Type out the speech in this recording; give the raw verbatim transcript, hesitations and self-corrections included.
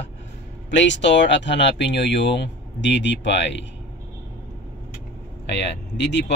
Play Store at hanapin nyo yung D D P I. Ayan, D D P I.